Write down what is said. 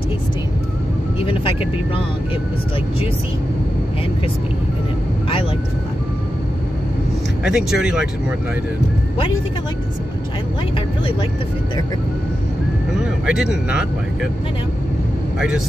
Tasting. Even if I could be wrong, it was like juicy and crispy, and I liked it a lot. I think Jody liked it more than I did. Why do you think I liked it so much? I really liked the food there. I don't know. I didn't not like it. I know. I just